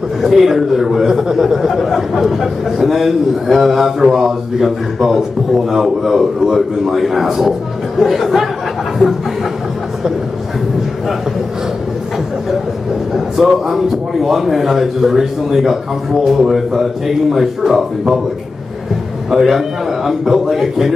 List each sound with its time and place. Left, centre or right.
0.2 s a man's voice: centre
13.1 s a man's voice: centre
19.3 s a man's voice: centre